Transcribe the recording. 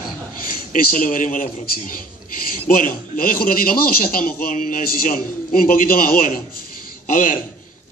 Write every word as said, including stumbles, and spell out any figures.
Eso lo veremos la próxima. Bueno, ¿lo dejo un ratito más o ya estamos con la decisión? Un poquito más, bueno. A ver.